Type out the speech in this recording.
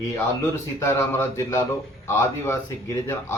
ఈ అల్లూరి సీతారామరాజు జిల్లాలో ఆదివాసీ గిరిజన.